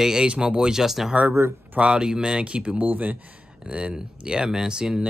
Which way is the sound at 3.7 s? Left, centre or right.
Right.